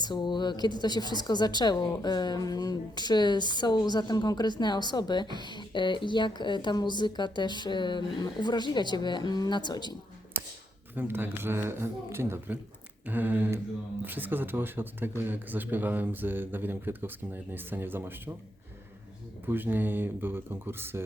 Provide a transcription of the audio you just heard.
Kiedy to się wszystko zaczęło? Czy są zatem konkretne osoby? Jak ta muzyka też uwrażliwia Ciebie na co dzień? Powiem tak, że dzień dobry. Wszystko zaczęło się od tego, jak zaśpiewałem z Dawidem Kwiatkowskim na jednej scenie w Zamościu. Później były konkursy.